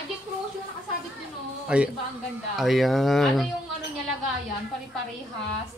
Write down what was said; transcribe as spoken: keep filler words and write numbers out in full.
Magic Rose yung nakasabit dun, oh. Ay- Diba ang ganda? Ayan. Ano yung ano niya lagayan, pare-parehas.